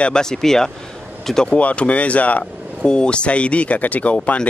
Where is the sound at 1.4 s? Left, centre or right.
Left.